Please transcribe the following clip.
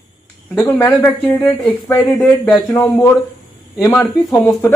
দেখুন, manufacturing date, expiry date, batch number, MRP সমস্তটা।